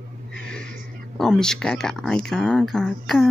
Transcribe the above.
Oh,